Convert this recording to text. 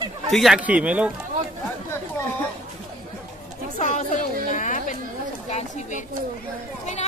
ที่อยากขี่ไหมลูก จิ๊กซอว์สนุกนะ เป็นประสบการณ์ชีวิต ไม่น่า